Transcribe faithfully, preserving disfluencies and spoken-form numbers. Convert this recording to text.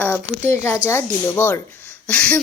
ভূতের রাজা দিল বর।